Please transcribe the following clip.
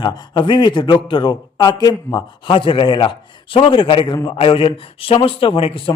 વિવિધ ડોક્ટરો આ કેમ્પમાં હાજર રહેલા. સમગ્ર કાર્યક્રમનું આયોજન સમસ્ત વણિક.